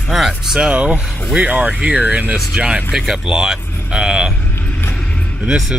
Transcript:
All right, so we are here in this giant pickup lot. And this